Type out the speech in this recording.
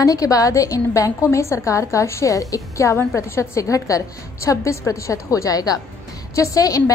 आने के बाद इन बैंकों में सरकार का शेयर 51% से घटकर 26% हो जाएगा, जिससे इन।